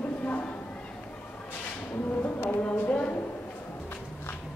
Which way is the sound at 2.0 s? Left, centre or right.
Left.